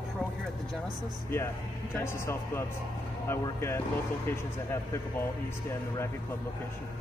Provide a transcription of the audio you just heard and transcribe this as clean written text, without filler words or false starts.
Pro here at the Genesis? Yeah, okay. Genesis Health Clubs. I work at both locations that have pickleball, East and the Racket Club location.